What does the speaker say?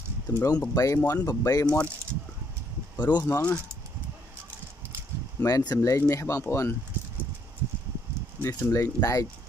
តម្រងបបេមាត់បបេមាត់ព្រោះហ្មងមិនមែនសំឡេងមាសបងប្អូននេះសំឡេងដែក។